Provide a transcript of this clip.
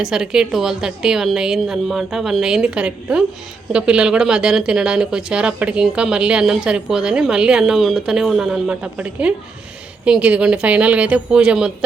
సరికి 12:30 1 అయ్యింది అనమాట. 1 అయింది కరెక్ట్. ఇంకా పిల్లలు కూడా మధ్యాహ్నం తినడానికి వచ్చారు. అప్పటికి ఇంకా మళ్ళీ అన్నం సరిపోదని మళ్ళీ అన్నం వండుతూనే ఉన్నాను అనమాట అప్పటికి. ఇంక ఇదిగోండి ఫైనల్గా అయితే పూజ మొత్తం.